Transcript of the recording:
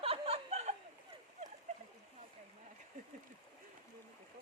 กินข้าวไกลมาก ดูมันจะ